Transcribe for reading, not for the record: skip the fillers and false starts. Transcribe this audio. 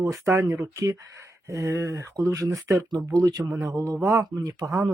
Останні роки, коли вже нестерпно болить у мене голова, мені погано.